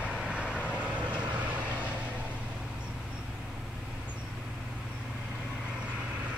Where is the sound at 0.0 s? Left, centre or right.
Centre.